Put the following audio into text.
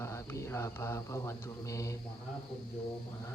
abhilābhā bhavantu me. Mahāpuñño